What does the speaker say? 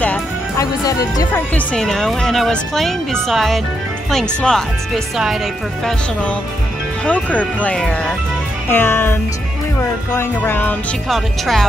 That I was at a different casino and I was playing slots beside a professional poker player, and we were going around. She called it